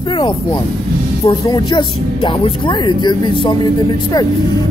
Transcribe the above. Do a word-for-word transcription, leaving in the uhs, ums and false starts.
Spin-off one. First one was just, that was great. It gave me something I didn't expect.